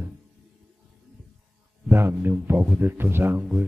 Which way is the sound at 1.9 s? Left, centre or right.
Right.